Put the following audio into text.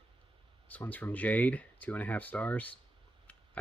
This one's from Jade, 2.5 stars. I